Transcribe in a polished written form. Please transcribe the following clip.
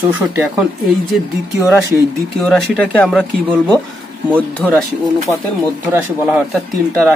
64। এখন এই যে দ্বিতীয় রাশি, এই দ্বিতীয় রাশিটাকে আমরা কি বলবো? মধ্যরাশি, অনুপাতের মধ্যরাশি বলা হয়। অর্থাৎ তিনটা